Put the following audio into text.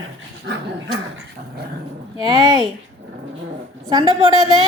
ஏய், சண்டை போடாத.